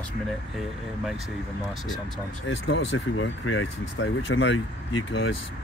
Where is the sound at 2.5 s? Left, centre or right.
Left.